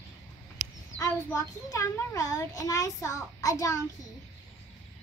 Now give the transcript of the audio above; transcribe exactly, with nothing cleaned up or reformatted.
I was walking down the road and I saw a donkey.